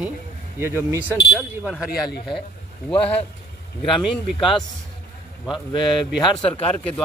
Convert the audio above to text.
ये जो मिशन जल जीवन हरियाली है वह ग्रामीण विकास बिहार सरकार के द्वारा।